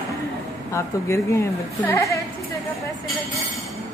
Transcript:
आप तो गिर गए हैं बिल्कुल। अच्छी जगह पैसे लगे।